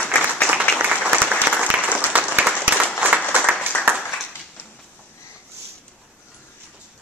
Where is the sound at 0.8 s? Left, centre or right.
Right.